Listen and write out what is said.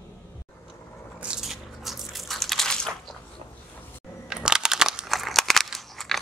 (no speech)